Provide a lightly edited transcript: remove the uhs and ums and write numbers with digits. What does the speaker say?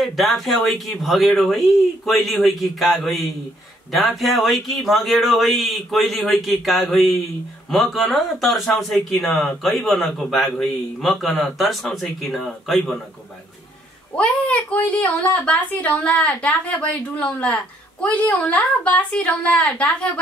डाँफ्या होइ कि भगेडो होइ, कोइली होइ कि काग होइ, डाँफ्या होइ कि भगेडो होइ, कोइली होइ कि काग होइ, म कन तर्साउँछै किन कै वनको बाघ होइ, म कन तर्साउँछै किन कै वनको बाघ होइ। ओए कोइली औला बासी रौला डाफे भई डुलौला, कोइली औला बासी रौला डाफे।